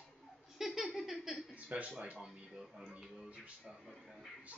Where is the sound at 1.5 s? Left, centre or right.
Right.